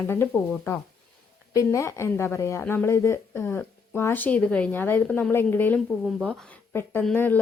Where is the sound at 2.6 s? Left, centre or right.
Left.